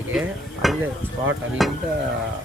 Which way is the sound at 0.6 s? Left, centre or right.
Centre.